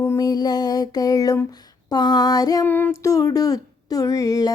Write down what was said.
മിളകളും പാരം തുടുത്തുള്ള.